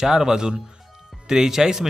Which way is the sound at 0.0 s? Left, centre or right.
Centre.